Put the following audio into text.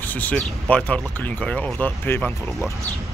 Xüsusi baytarlıq klinikaya, orada peyvənd vururlar.